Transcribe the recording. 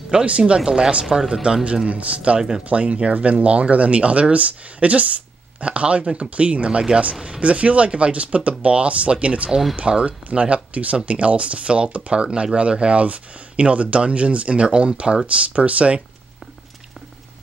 It always seems like the last part of the dungeons that I've been playing here have been longer than the others. It's just how I've been completing them, I guess. Because it feels like if I just put the boss like in its own part, then I'd have to do something else to fill out the part, and I'd rather have, you know, the dungeons in their own parts, per se.